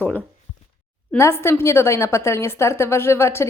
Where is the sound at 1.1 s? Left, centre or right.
Left.